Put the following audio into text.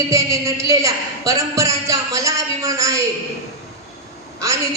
नटलेल्या परंपरांचा मला अभिमान आहे. आणि.